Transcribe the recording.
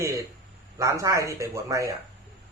หลานชายที่ไปบวชใหม่อ่ะ